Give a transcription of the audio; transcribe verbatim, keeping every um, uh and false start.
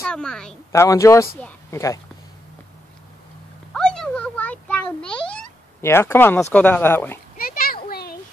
Not mine. That one's yours? Yeah. Okay. Oh, you go right down there? Yeah, come on, let's go that, that way. Not that way.